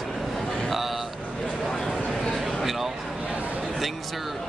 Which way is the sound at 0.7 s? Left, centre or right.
Centre.